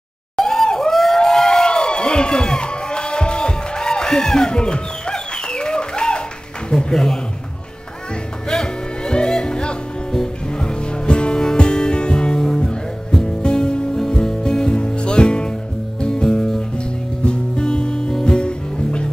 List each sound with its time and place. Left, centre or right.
0.4 s crowd: centre
6.7 s speech: centre
8.5 s music: centre
13.9 s music: centre
16.7 s music: left